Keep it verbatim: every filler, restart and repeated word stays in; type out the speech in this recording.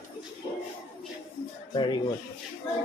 Very good.